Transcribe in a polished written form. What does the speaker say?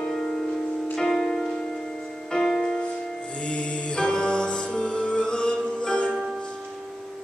The author of life.